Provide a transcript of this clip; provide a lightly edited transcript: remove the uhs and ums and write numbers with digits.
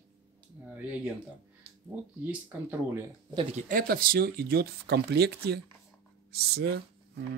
реагента. Вот есть контроли. Опять-таки, это все идет в комплекте с